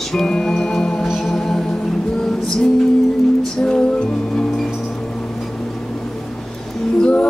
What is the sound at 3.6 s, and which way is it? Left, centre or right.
Music, centre.